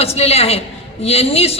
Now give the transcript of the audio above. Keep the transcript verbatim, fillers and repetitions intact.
बसलेले आहेत यांनी.